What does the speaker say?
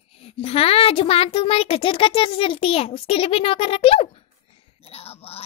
हाँ, जुबान तुम्हारी कचर कचर चलती है, उसके लिए भी नौकर रख लूं?